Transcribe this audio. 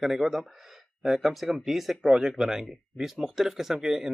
करने के बाद हम कम से कम 20 एक प्रोजेक्ट बनाएंगे, 20 मुख्तलिफ़ किस्म के।